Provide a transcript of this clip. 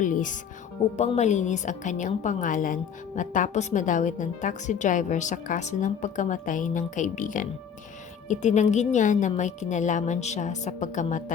Pulis upang malinis ang kanyang pangalan matapos madawit ng taxi driver sa kaso ng pagkamatay ng kaibigan. Itinanggi niya na may kinalaman siya sa pagkamatay.